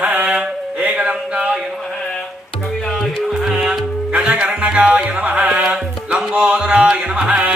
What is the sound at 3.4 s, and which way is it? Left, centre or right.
Music, centre.